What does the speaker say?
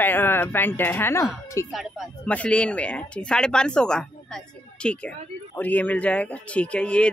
Pant है, है ना? ठीक, मसलिन में है। ठीक, 550 का। ठीक है, और ये मिल जाएगा। ठीक है, ये।